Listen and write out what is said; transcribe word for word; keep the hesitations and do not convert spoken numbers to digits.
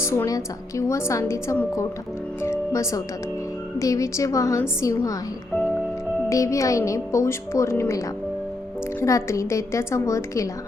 सोन्याचा किंवा चांदीचा मुखवटा बसवतात. देवीचे वाहन सिंह आहे. देवी आईने पौष पौर्णिमेला रात्री दैत्याचा वध केला.